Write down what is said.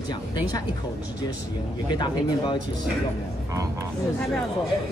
酱，等一下一口直接使用，也可以搭配面包一起使用哦。好好。开不要说。